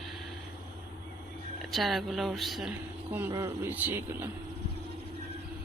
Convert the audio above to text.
চারাগুলো উঠছে, কুমড়োর বীজ এগুলো।